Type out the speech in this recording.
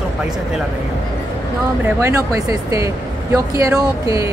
Países de la región. No, hombre, bueno, pues yo quiero que